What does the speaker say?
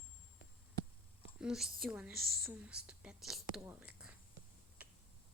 Ну все, несу на 105 столик.